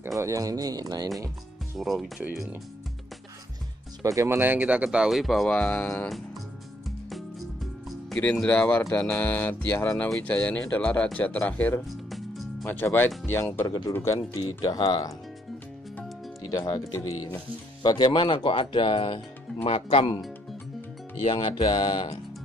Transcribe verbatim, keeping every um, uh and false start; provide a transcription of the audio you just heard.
Kalau yang ini, nah ini Surawijaya ini. Sebagaimana yang kita ketahui bahwa Girindrawardhana Dyah Ranawijaya ini adalah raja terakhir Majapahit yang berkedudukan di Daha, di Daha Kediri. Nah, bagaimana kok ada makam yang ada